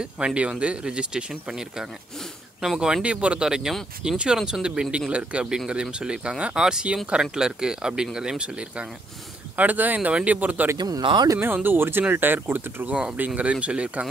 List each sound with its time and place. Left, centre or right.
0.0 s speech: centre
9.6 s speech: right
12.9 s speech: centre